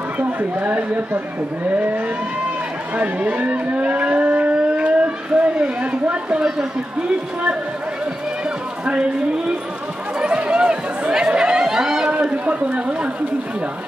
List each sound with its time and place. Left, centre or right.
0.2 s speech: right
3.0 s a sound: right
6.4 s a man's voice: right
10.1 s chatter: right
12.1 s a man's voice: right